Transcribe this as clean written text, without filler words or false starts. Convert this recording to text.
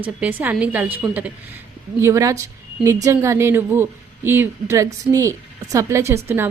చెప్పేసి అన్ని తలుచుకుంటుంది. యువరాజ్, నిజంగానే నువ్వు ఈ డ్రగ్స్ని సప్లై చేస్తున్నావా?